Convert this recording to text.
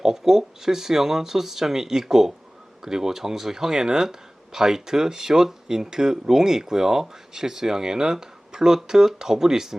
없고 실수형은 소수점이 있고, 그리고 정수형에는 byte, short, int, long이 있고요. 실수형에는 float, double이 있습니다.